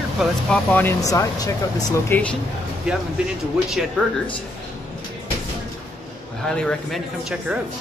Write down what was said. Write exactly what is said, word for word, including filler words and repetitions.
But let's pop on inside, check out this location. If you haven't been into Woodshed Burgers, I highly recommend you come check her out.